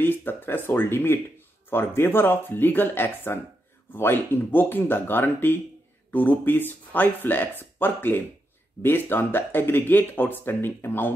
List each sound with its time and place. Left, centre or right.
0.0 s speech: left